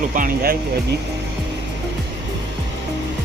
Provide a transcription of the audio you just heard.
પાણી જાય છે હજી.